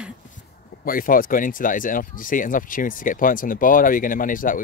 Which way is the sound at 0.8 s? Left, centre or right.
Left.